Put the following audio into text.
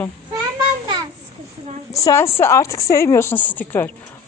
Sevmem ben sticker. Sen artık sevmiyorsun sticker.